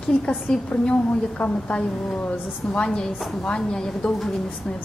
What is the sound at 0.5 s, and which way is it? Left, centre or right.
A woman's voice, centre.